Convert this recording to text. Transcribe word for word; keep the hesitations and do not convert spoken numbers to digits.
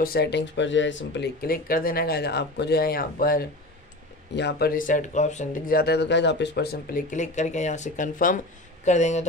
Settings पर जो है सिंपली क्लिक कर देना है। गाइस आपको जो है यहाँ पर यहाँ पर रीसेट का ऑप्शन दिख जाता है। तो गाइस आप इस पर सिंपली क्लिक करके यहाँ से कंफर्म कर देंगे। तो।